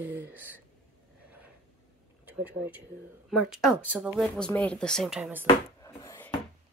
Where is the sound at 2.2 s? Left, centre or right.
Right.